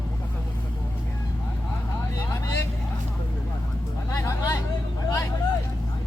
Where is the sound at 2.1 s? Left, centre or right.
Left.